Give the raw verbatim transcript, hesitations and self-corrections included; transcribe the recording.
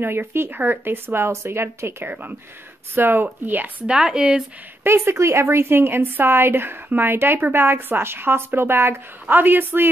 Know, your feet hurt, they swell, so you gotta take care of them. So yes, that is basically everything inside my diaper bag slash hospital bag. Obviously,